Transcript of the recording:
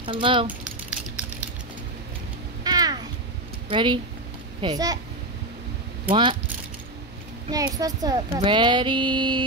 Hello. Ah. Ready? Okay. Set. One. No, you're supposed to press. Ready.